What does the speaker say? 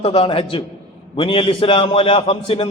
ഹജ്ജ്. ബുനിയൽ ഇസ്ലാമു അലാ ഖംസിൻ.